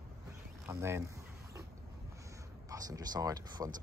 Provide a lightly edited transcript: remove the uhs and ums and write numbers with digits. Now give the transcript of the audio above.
And then passenger side front